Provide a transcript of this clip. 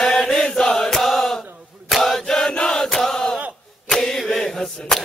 ज़हरा दा जनाज़ा किवें हसनैन।